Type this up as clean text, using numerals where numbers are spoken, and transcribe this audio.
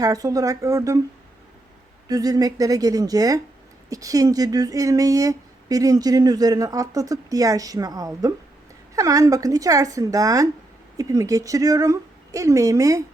Ters olarak ördüm. Düz ilmeklere gelince ikinci düz ilmeği birincinin üzerine atlatıp diğer şişime aldım. Hemen bakın içerisinden ipimi geçiriyorum. İlmeğimi